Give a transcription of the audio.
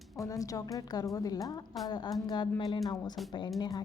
ಒಂದೊಂದು ಚಾಕ್ಲೇಟ್ ಕರಗೋದಿಲ್ಲ. ಹಂಗಾದ್ಮೇಲೆ ನಾವು ಸ್ವಲ್ಪ ಎಣ್ಣೆ ಹಾಕಿ.